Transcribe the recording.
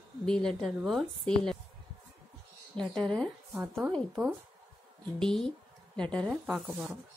B letter word, C லெட்டரை பார்த்தோம். இப்போது டி லெட்டரை பார்க்க போகிறோம்.